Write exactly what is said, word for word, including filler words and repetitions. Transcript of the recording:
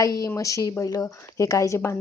गाई, म्हशी, बैल हे काय जे बांध.